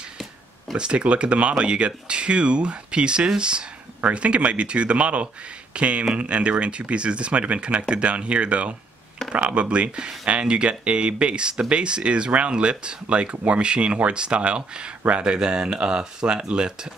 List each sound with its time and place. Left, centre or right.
0.7 s speech: right